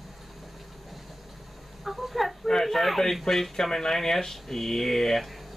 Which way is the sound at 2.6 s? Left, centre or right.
Centre.